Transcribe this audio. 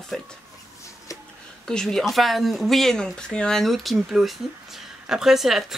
En fait, que je veux lire. Enfin, oui et non, parce qu'il y en a un autre qui me plaît aussi. Après, c'est la